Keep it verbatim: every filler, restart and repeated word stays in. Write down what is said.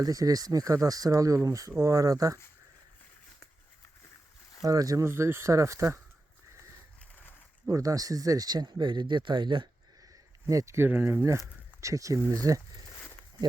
Geldik. Resmi kadastral yolumuz o arada. Aracımız da üst tarafta. Buradan sizler için böyle detaylı, net görünümlü çekimimizi.